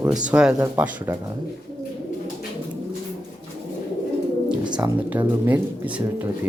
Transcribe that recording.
6500 টাকা। সামনেরটা হলো মেল, পিছনেরটা।